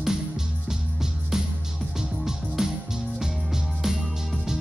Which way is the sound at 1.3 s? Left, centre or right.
Centre.